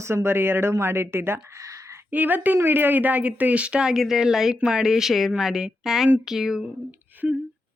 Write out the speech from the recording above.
ಕೋಸಂಬರಿ ಎರಡೂ ಮಾಡಿಟ್ಟಿದ್ದ. ಇವತ್ತಿನ ವಿಡಿಯೋ ಇದಾಗಿತ್ತು. ಇಷ್ಟ ಆಗಿದ್ರೆ ಲೈಕ್ ಮಾಡಿ, ಶೇರ್ ಮಾಡಿ. Thank you.